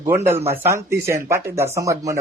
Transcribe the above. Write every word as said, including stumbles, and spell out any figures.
ગોંડલમાં શાંતિ છે અને પાટીદાર સમાજ મને.